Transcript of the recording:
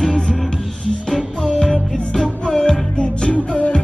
This is the word, it's the word that you heard.